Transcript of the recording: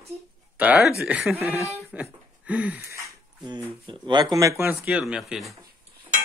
Tarde? É. Vai comer quantos quilos, minha filha?